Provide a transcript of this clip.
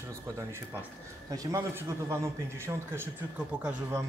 Rozkładanie się pasty. Słuchajcie, mamy przygotowaną 50, szybciutko pokażę Wam.